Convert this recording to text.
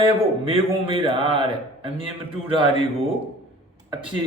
ဖို့မေးခွန်းမေးတာတဲ့အမြင်မတူတာတွေကိုအဖြေ။